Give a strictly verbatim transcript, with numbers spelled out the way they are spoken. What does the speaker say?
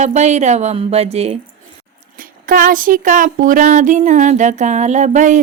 Bhairavam Bhaje. కాశికాపురాధినాథ కాలభైరవం.